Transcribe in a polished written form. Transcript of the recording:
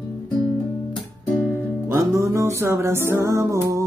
Cuando nos abrazamos.